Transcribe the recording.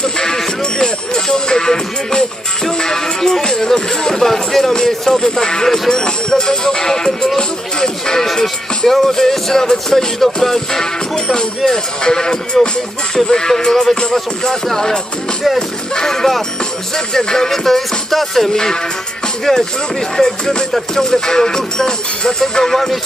To przecież lubię, ciągle te grzyby, ciągle je lubię. No kurwa, zbieram je sobie tak w lesie, dlatego potem do lodówki je przyniesiesz. Ja może jeszcze nawet wsadzić do pralki, chuj tam wie, kolega mówi o Facebookie, weź pewno nawet na waszą klasę, ale wiesz, kurwa, grzyb jak dla mnie to jest kutasem i wiesz, lubisz te grzyby tak ciągle w tej lodówce, dlatego łamiesz.